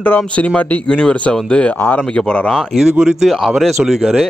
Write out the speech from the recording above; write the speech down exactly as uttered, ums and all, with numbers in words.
Ram cinematic யூனிவர்ஸை வந்து ஆரம்பிக்க போகிறாராம். இது குறித்து அவரே சொல்லியிருக்காரு.